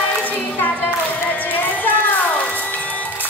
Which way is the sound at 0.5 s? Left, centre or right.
Left.